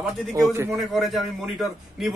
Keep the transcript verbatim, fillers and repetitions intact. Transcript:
আবার যদি কেউ মনে করে যে আমি মনিটর নিব।